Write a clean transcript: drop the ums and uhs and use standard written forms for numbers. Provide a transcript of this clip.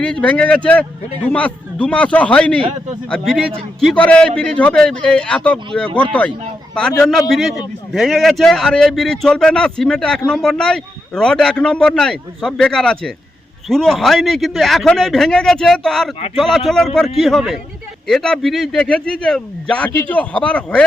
Bridge ভেঙে গেছে, 2 মাসও হয়নি। আর ব্রিজ কি করে এই ব্রিজ হবে এই এত গর্তই? তার জন্য ব্রিজ ভেঙে গেছে। আর এই ব্রিজ চলবে না। সিমেন্ট এক নম্বর নাই, রড এক নম্বর নাই, সব বেকার আছে। শুরু হয়নি, কিন্তু এখনই ভেঙে গেছে, তো আর চলাচলের পর কি হবে? এটা ব্রিজ দেখেছি যে যা কিছু হবার হয়ে।